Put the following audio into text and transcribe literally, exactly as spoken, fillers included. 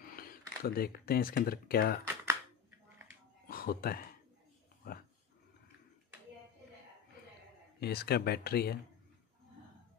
तो देखते हैं इसके अंदर क्या होता है। वाह, ये इसका बैटरी है।